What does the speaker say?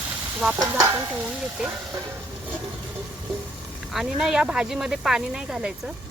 वापस झाकण ठेवून घेते. आणि ना या भाजीमध्ये पाणी नाही घालायचं,